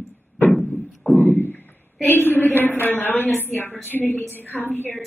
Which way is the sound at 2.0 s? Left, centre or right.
Left.